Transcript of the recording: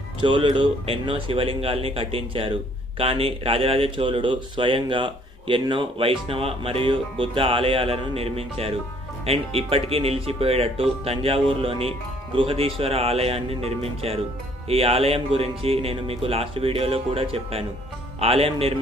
చోళుడు ఎన్నో శివలింగాల్ని కట్టించారు. కానీ రాజరాజ చోళుడు స్వయంగా ఎన్నో వైష్ణవ మరియు బుద్ధ ఆలయాలను నిర్మించారు. అండ్ ఇప్పటికీ నిలిచిపోయేటట్టు తంజావూరులోని బృహదీశ్వర ఆలయాన్ని నిర్మించారు. ఈ ఆలయం గురించి నేను మీకు లాస్ట్ వీడియోలో కూడా చెప్పాను. ఆలయం.